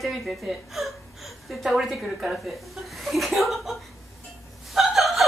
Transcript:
てみて、手。絶対降りてくるから、手。いくよ。